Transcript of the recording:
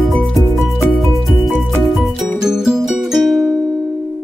(no speech)